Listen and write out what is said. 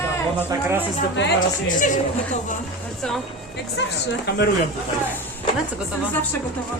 Ona tak raz jest gotowa, raz nie jest gotowa. Gotowa. Co? Jak zawsze. Kamerują tutaj. Na co gotowa? Zawsze gotowa.